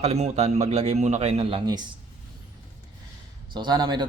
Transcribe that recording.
Kalimutan, maglagay muna kayo ng langis. So sana may